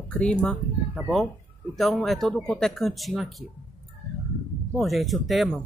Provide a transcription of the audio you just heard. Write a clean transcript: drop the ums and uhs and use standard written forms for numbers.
Crima, tá bom? Então é todo quanto é cantinho aqui. Bom, gente, o tema